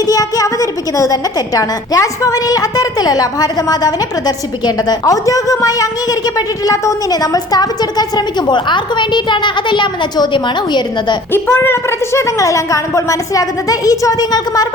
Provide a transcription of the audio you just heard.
രീതിയാക്കി അവതരിപ്പിക്കുന്നത് തന്നെ തെറ്റാണ്. രാജ്ഭവനിൽ അത്തരത്തിലല്ല ഭാരതമാതാവിനെ പ്രദർശിപ്പിക്കേണ്ടത്. ഔദ്യോഗികമായി അംഗീകരിക്കപ്പെട്ടിട്ടില്ലാത്ത ഒന്നിനെ നമ്മൾ സ്ഥാപിച്ചെടുക്കാൻ ശ്രമിക്കുമ്പോൾ ആർക്കു വേണ്ടിയിട്ടാണ് അതെല്ലാം എന്ന ചോദ്യമാണ് ഉയരുന്നത്. ഇപ്പോഴുള്ള പ്രതിഷേധങ്ങളെല്ലാം കാണുമ്പോൾ മനസ്സിലാകുന്നത് ഈ ചോദ്യങ്ങൾക്ക് മറുപടി